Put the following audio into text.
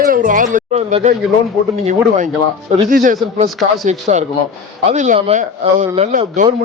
ஒரு 6 லட்சம் இருந்தாக்கா இங்கே லோன் போட்டு நீங்கள் வீடு வாங்கிக்கலாம். ரிஜிஸ்ட்ரேஷன் ப்ளஸ் காசு எக்ஸ்ட்ரா இருக்கணும். அது இல்லாமல் ஒரு நல்ல கவர்மெண்ட்.